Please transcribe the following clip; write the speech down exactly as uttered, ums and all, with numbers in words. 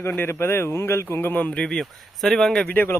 கொண்டிருப்பது உங்கள் குங்குமம் ரிவ்யூ. சரி வாங்க, வீடியோக்குள்ள.